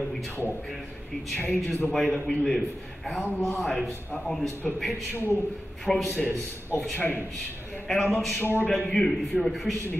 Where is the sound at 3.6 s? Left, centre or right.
Centre.